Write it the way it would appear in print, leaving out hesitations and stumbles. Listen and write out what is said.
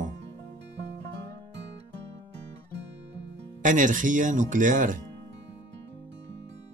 Energía nuclear.